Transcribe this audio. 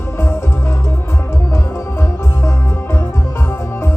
(no speech)